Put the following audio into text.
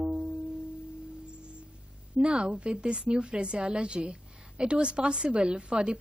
Now, with this new phraseology, it was possible for the